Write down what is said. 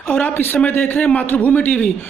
और आप इस समय देख रहे हैं मातृभूमि टीवी।